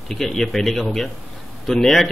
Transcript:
ठीक है, ये पहले का हो गया। तो नया।